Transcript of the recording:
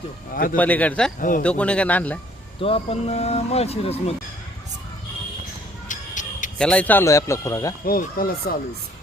ते पलीकडचा. हो. तो कोणी का आणलाय? तो आपण माळशिरस मध्ये. त्यालाही चालू आहे आपला खुराक हा? हो, त्याला चालू आहे.